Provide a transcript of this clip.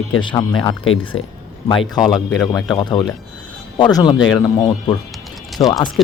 বাইকের সামনে আটকাই দিছে, বাইক খাওয়া লাগবে এরকম একটা কথা বলে। পরে শুনলাম জায়গাটার নাম মোহাম্মদপুর। তো আজকে।